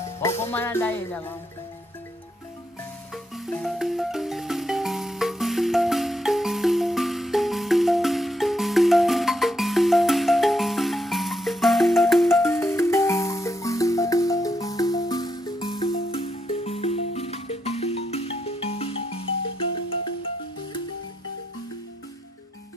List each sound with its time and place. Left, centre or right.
0.4 s music: centre
3.3 s music: centre; by 19.1 s left